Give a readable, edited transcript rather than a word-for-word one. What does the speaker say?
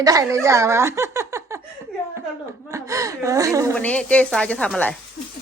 ได้เลยย่าวะ ยาตลกมากเลย เมนูวันนี้เจ๊ซายจะทำอะไร